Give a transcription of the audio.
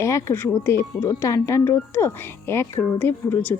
এক রোদে পুরো টান টান রোদ তো, এক রোদে পুরো জুতো।